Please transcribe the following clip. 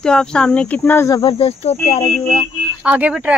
तो आप सामने कितना ज़बरदस्त और प्यारा व्यू है। आगे भी।